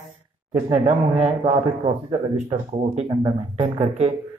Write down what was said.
कितने डन हुए हैं। तो आप इस प्रोसीजर रजिस्टर को ओटी के अंदर मेंटेन करके।